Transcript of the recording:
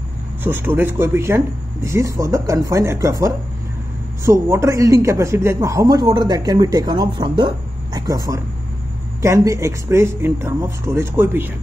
So storage coefficient, this is for the confined aquifer. So water yielding capacity, that means how much water that can be taken up from the aquifer, can be expressed in terms of storage coefficient.